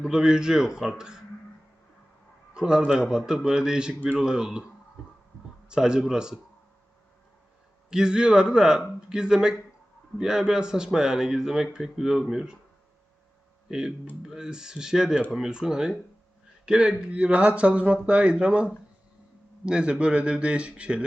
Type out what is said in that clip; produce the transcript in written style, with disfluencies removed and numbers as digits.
Burada bir hücre yok artık. Buraları da kapattık. Böyle değişik bir olay oldu. Sadece burası. Gizliyorlardı da gizlemek yani biraz saçma yani. Gizlemek pek güzel olmuyor. Şey de yapamıyorsun hani. Gene rahat çalışmak daha iyidir ama neyse, böyle de değişik şeyler.